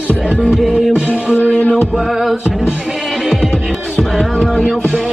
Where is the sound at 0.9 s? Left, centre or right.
Right.